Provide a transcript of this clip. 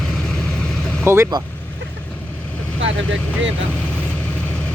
โควิดบ่ ป้ายทะเบียนกรุงเทพครับ